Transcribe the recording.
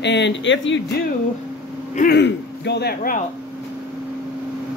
And if you do go that route,